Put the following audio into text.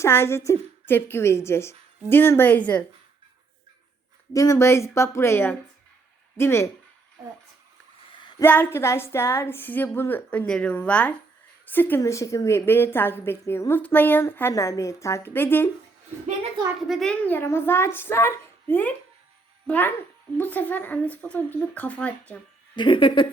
Sadece tepki vereceğiz. Değil mi Bayezid? Değil mi Bayezid? Bak buraya. Evet. Değil mi? Evet. Ve arkadaşlar, size bunu önerim var. Sakın ve sakın beni takip etmeyi unutmayın. Hemen beni takip edin. Beni takip edin yaramaz ağaçlar ve ben bu sefer Enes Batur gibi kafa atacağım.